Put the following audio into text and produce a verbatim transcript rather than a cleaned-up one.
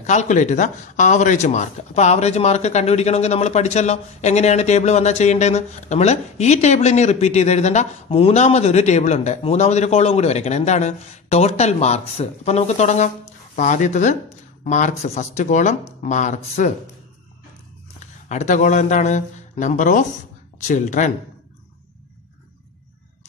Calculate the average mark. അപ്പോൾ average mark കണ്ടുപിടിക്കണമെങ്കിൽ നമ്മൾ പഠിച്ചല്ലോ എങ്ങനെയാണ് ടേബിൾ വന്നാൽ ചെയ്യേണ്ടതെന്ന്. നമ്മൾ ഈ ടേബിളിനെ റിപ്പീറ്റ് ചെയ്ത് എഴുതേണ്ട, മൂന്നാമതൊരു ടേബിൾ ഉണ്ട്, മൂന്നാമതൊരു കോളം കൂടി വരയ്ക്കണം. എന്താണ്? Total marks. അപ്പൊ നമുക്ക് തുടങ്ങാം. അപ്പൊ ആദ്യത്തത് marks, first column marks. അടുത്ത കോളം എന്താണ്? Number of children.